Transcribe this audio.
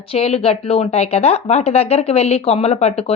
చేలు గట్లు ఉంటాయి కదా, వాటి దగ్గరికి వెళ్ళి కొమ్మలు పట్టుకొని.